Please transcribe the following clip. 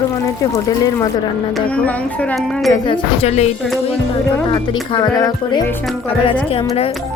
মনে হচ্ছে হোটেলের মতো রান্না। দেখো মাংস রান্না। আজকে চলো এইটুকুই, তাড়াতাড়ি খাওয়া দাওয়া করে আবার আজকে আমরা।